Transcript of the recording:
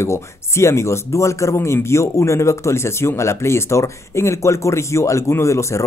Sí amigos, Dual Carbon envió una nueva actualización a la Play Store en el cual corrigió algunos de los errores.